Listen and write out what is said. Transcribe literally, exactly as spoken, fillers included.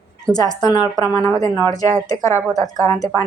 जास्त नळ प्रमाणामध्ये नळ जे आहेत ते खराब होतात, कारण ते पाणी.